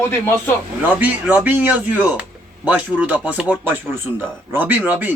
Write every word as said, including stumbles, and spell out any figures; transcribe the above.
Yahudi, Mason. Rabi, Rabin yazıyor başvuruda, pasaport başvurusunda. Rabin, Rabin.